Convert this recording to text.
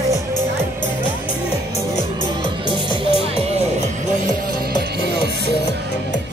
Пусть я упал, но я поднялся.